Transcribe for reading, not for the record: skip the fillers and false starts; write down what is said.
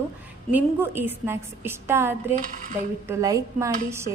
ನಿಮಗೂ ಈ ಸ್ನ್ಯಾಕ್ಸ್ ಇಷ್ಟ ಆದರೆ ದಯವಿಟ್ಟು ಲೈಕ್ ಮಾಡಿ, ಶೇರ್.